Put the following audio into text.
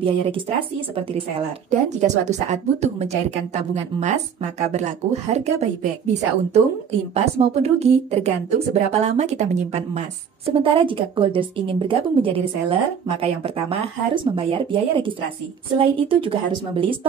Biaya registrasi seperti reseller. Dan jika suatu saat butuh mencairkan tabungan emas, maka berlaku harga buyback. Bisa untung, impas maupun rugi, tergantung seberapa lama kita menyimpan emas. Sementara jika Golders ingin bergabung menjadi reseller, maka yang pertama harus membayar biaya registrasi. Selain itu juga harus membeli stok.